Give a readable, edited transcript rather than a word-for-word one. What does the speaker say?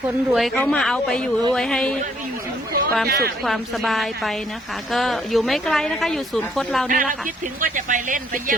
คนรวยเขามาเอาไปอยู่ด้วยให้ ความสุขความสบายไปนะคะ ก็อยู่ไม่ไกลนะคะ อยู่ศูนย์โคตรเรานี่แหละค่ะ คิดถึงก็จะไปเล่นไปเยี่ยม